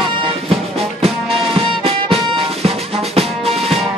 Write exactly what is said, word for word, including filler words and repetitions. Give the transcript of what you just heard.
(no speech)